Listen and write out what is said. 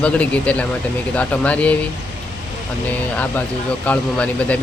બગડી ગઈ એટલા માટે મેં કીધું આટો મારી આવી. અને આ બાજુ જો કાળુમાની બધા.